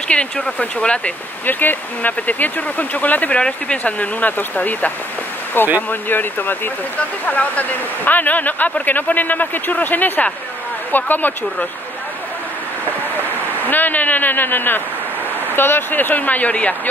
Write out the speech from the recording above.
Quieren churros con chocolate. Yo es que me apetecía churros con chocolate, pero ahora estoy pensando en una tostadita con ¿Sí? jamón york y tomatito. Pues entonces a la otra tenemos que... Ah, no, no. Ah, porque no ponen nada más que churros en esa. Pues como churros. No, no, no, no, no, no, no. Todos sois mayoría. Yo